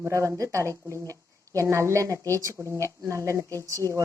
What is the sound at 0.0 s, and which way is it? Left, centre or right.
A woman's voice, right.